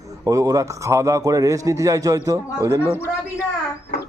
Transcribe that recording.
ওরা খাওয়া দাওয়া করে রেস্ট নিতে চাইছে হয়তো, ওই জন্য। ঘুরাবি না।